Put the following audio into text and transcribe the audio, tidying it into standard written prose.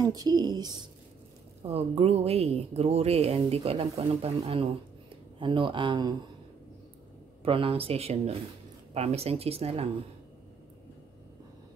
Cheese. Oh, Gruyere, Gruyere. Hindi ko alam kung ano ang pronunciation nun. Parmesan cheese na lang.